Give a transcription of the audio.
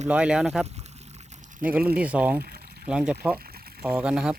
ร้อยแล้วนะครับ นี่ก็รุ่นที่สองกำลังจะเพาะต่อกันนะครับ